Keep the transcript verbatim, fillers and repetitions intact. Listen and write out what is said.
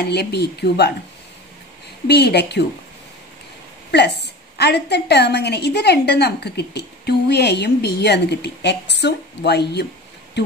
B ക്യൂബാണ്, ബിയുടെ cube plus അടുത്ത term എങ്ങനെ? ഇത് രണ്ടും നമുക്ക് കിട്ടി, ടു എയും ബിയും എന്ന് കിട്ടി, എക്സും വൈയും. ടു.